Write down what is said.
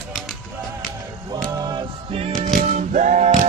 Flag was still there.